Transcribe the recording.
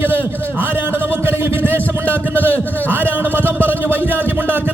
ആരാണ് നമുക്കിടയിൽ വിദ്വേഷമുണ്ടാക്കുന്നത്? ആരാണ് മതം പറഞ്ഞ് വൈരാഗ്യമുണ്ടാക്കുന്നത്?